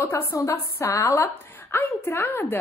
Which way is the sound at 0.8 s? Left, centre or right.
Left.